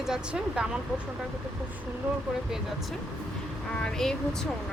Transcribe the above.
যাচ্ছে দামান পোর্শনটা কিন্তু খুব সুন্দর করে পেয়ে যাচ্ছে। আর এই হচ্ছে।